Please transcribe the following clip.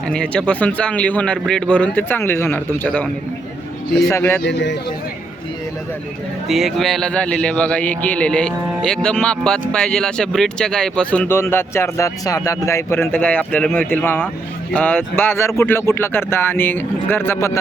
आणि ह्याच्यापासून चांगली होणार ब्रीड भरून, ते चांगलीच होणार तुमच्या दावणीला. ती सगळ्यात गेलेली आहे, ती यायला झालेली आहे. ती एक व्यायला झालेली आहे बघा, एक गेलेले आहे. एकदम मापात पाहिजे अशा ब्रीडच्या गायीपासून दोन दात, चार दात, सहा दात गायीपर्यंत गाय आपल्याला मिळतील. मामा, बाजार कुठला कुठला करता आणि घरचा पत्ता?